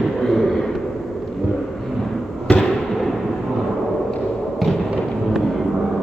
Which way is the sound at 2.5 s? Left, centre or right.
Left.